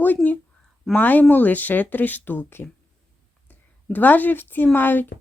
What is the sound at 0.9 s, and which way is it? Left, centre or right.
Speech, left.